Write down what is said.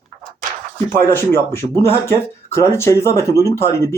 Bir paylaşım yapmışım. Bunu herkes Kraliçe Elizabeth'in ölüm tarihini